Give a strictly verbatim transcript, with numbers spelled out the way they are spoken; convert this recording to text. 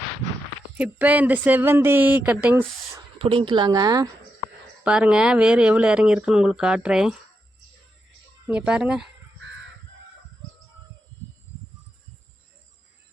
இப்போ இந்த செவ்வந்தி கட்டிங்ஸ் பிடிக்கலாங்க. பாருங்கள், வேறு எவ்வளோ இறங்கியிருக்குன்னு உங்களுக்கு காட்டுறேன். இங்கே பாருங்கள்.